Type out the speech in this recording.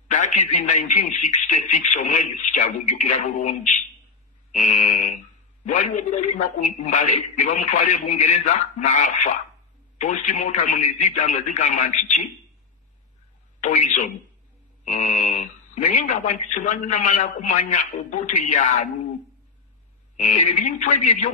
That is in 1966, omwezi sikyagujjukira bulungi. Waliwo bulayo ennaku mbale ne bamutwala e Bungereza n'afa. Postmortem ne zidda nga zigamba nti ki? Poison. Naye ng'abantu tebannamala kumanya Obote yaani. Ebintu ebyo.